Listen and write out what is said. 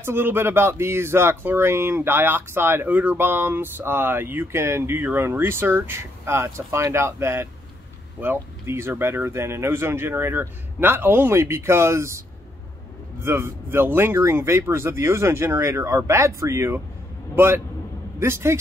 That's a little bit about these chlorine dioxide odor bombs. You can do your own research to find out that, well, these are better than an ozone generator, not only because the lingering vapors of the ozone generator are bad for you, but this takes